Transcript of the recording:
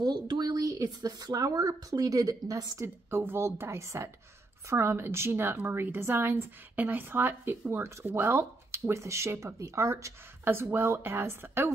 Doily. It's the Flower Pleated Nested Oval die set from GinaMarie Designs, and I thought it worked well with the shape of the arch as well as the